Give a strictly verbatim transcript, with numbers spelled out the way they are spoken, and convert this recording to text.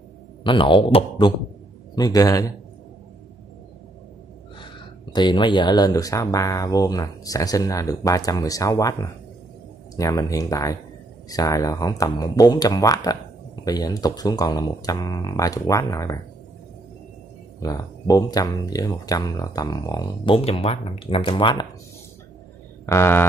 Nó nổ bụp luôn mới ghê chứ. Thì bây giờ lên được sáu mươi ba vôn nè, sản sinh ra được ba trăm mười sáu oát nè. Nhà mình hiện tại xài là khoảng tầm bốn trăm oát á, bây giờ nó tụt xuống còn là một trăm ba mươi oát nè các bạn. Là bốn trăm với một trăm là tầm khoảng bốn trăm oát, năm trăm oát á. À,